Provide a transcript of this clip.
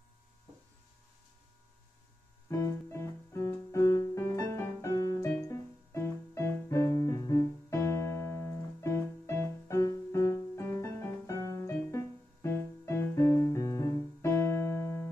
(no speech)